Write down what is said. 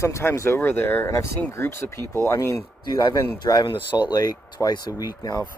Sometimes over there, and I've seen groups of people. I mean, dude, I've been driving to Salt Lake twice a week now.